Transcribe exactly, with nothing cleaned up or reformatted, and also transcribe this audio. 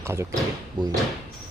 가족끼리 모이면?